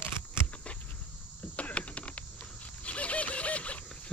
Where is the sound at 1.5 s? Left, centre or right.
Left.